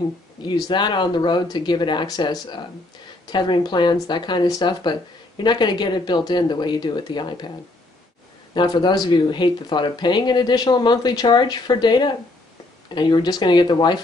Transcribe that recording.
Use that on the road to give it access, tethering plans, that kind of stuff, but you're not going to get it built in the way you do with the iPad. Now, for those of you who hate the thought of paying an additional monthly charge for data, and you're just going to get the Wi-Fi